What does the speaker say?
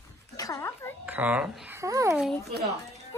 Car. Car. Hi.